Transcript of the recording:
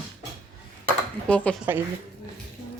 Focus sa kainin.